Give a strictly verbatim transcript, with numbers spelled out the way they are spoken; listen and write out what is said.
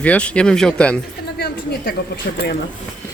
Wiesz, ja bym wziął ten. Zastanawiałam, czy nie tego potrzebujemy.